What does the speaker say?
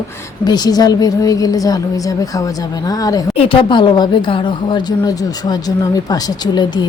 বেশি ঝাল বের হয়ে গেলে ঝাল হয়ে যাবে, খাওয়া যাবে না। আর এখন এটা ভালোভাবে গাঢ় হওয়ার জন্য, জোশ হওয়ার জন্য আমি পাশে চুলে দিয়ে